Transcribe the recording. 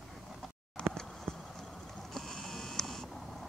(no speech)